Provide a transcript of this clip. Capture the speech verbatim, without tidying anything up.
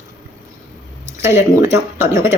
ไส้เลือดหมูนะเจ้า ต๋อนนี้เฮาก็จะ